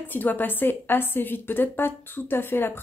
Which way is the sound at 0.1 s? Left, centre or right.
Left.